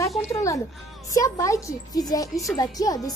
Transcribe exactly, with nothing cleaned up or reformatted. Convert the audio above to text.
Vai controlando. Se a bike fizer isso daqui, ó, desse